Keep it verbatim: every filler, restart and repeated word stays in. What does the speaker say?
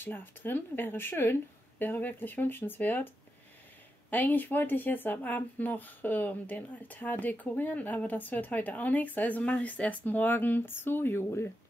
Schlaf drin. Wäre schön, wäre wirklich wünschenswert. Eigentlich wollte ich jetzt am Abend noch ähm, den Altar dekorieren, aber das wird heute auch nichts. Also mache ich es erst morgen zu Jul.